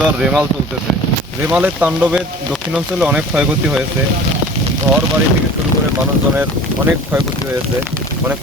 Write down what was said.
রেমাল চলতেছে। রেমালের তাণ্ডবে দক্ষিণাঞ্চলে অনেক ক্ষয়ক্ষতি হয়েছে। ঘর বাড়ি থেকে শুরু করে মানুষজনের অনেক ক্ষয়ক্ষতি হয়েছে, অনেক।